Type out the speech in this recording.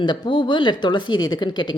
இந்த பூவு இல்லை துளசி இது எதுக்குன்னு கேட்டிங்கன்னா.